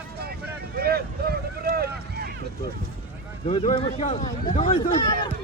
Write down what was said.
Давай, давай, Маркян! Давай, давай!